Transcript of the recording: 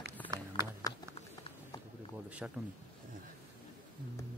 Ball shot ni.